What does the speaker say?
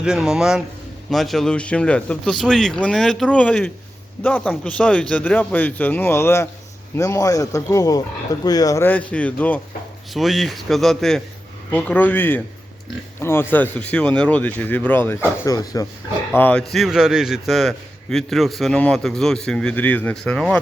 Один момент почали ущемляти. Тобто своїх вони не трогають, да, там кусаються, дряпаються, ну, але немає такої агресії до своїх, сказати, по крові. Ну, оце все, всі вони родичі зібралися, все, все. А ці вже рижі, це від трьох свиноматок, зовсім від різних свиноматок.